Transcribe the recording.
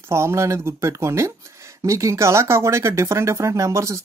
Formula అనేది గుర్తుపెట్టుకోండి. మీకు ఇంకా అలా కాకుండా ఇక్కడ different different numbers.